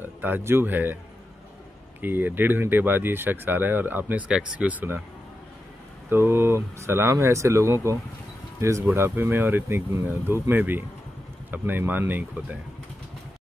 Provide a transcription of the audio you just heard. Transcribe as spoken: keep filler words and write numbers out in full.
ताज्जुब है कि डेढ़ घंटे बाद ये शख्स आ रहा है और आपने इसका एक्सक्यूज़ सुना। तो सलाम है ऐसे लोगों को जो इस बुढ़ापे में और इतनी धूप में भी अपना ईमान नहीं खोते हैं।